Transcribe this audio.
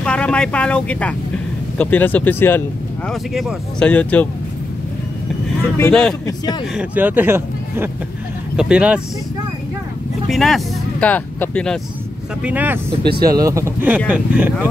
Para may follow kita. Kapinas Official. Ah, sige boss. Sa YouTube. Supinas Official. Si ate oh. Kapinas. Supinas. Kapinas. Sa Pinas. Official oh. Official.